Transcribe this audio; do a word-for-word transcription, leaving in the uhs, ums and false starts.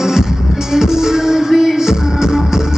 It will be strong.